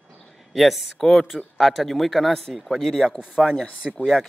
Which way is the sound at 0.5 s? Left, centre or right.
Centre.